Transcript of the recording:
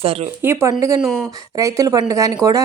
ఈ పండుగను రైతుల పండుగ అని కూడా.